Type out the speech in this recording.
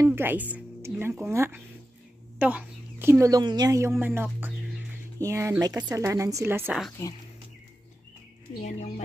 Guys, tignan ko nga. To, kinulong niya yung manok. Yan, may kasalanan sila sa akin. Yan yung